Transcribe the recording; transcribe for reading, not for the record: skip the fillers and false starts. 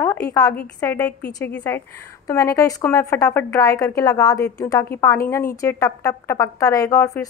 एक आगे की साइड है एक पीछे की साइड। तो मैंने कहा इसको मैं फटाफट ड्राई करके लगा देती हूँ ताकि पानी ना नीचे टप टप टपकता रहेगा और फिर।